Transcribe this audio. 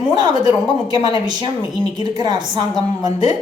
மூணாவது ரொம்ப முக்கியமான விஷயம், இன்னைக்கு இருக்கிற அரசாங்கம் வந்து